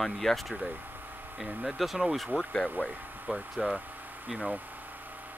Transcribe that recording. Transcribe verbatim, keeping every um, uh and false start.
Yesterday. And that doesn't always work that way, but uh, you know,